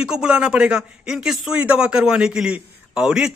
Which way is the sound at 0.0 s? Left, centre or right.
Centre.